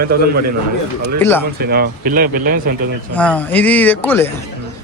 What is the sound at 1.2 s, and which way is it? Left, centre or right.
Speech, centre.